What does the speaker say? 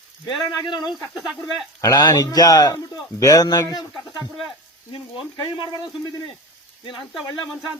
ಬೇರೆ ನಾವು ಕತ್ತ ಸಾಕ್ಬಿಡ್ವೆ. ಅಣ್ಣ, ನಿಜ ಬೇರೆನಾಗಿ. ಕತ್ತ ಸಾಕ್ಬಿಡ್ವೆ. ನಿನ್ಗೆ ಒಂದ್ ಕೈ ಮಾಡ್ಬಾರ್ದು ಸುಮ್ಮನಿದ್ದೀನಿ. ನೀನ್ ಅಂತ ಒಳ್ಳೆ ಮನ್ಸ.